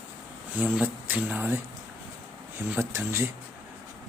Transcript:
84, 85.